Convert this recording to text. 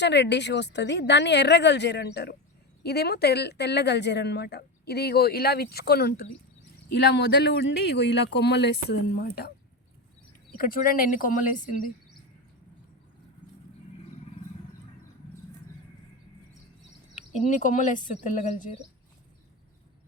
Reddish వస్తుంది, దాన్ని ఎర్ర గల్జేరు అంటారు. ఇదేమో తెల్ల గల్జేరు అనమాట. ఇది ఇగో ఇలా విచ్చుకొని ఉంటుంది, ఇలా మొదలు ఉండి ఇగో ఇలా కొమ్మలు వేస్తుంది అనమాట. ఇక్కడ చూడండి ఎన్ని కొమ్మలు వేసింది. ఇన్ని కొమ్మలు వేస్తుంది తెల్ల గల్జేరు.